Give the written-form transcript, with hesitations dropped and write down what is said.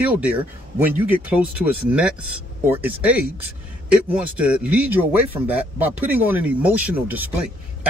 Killdeer, when you get close to its nest or its eggs, it wants to lead you away from that by putting on an emotional display.